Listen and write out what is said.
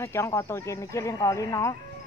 Cov nqos taus ces nws cia li nqos li no.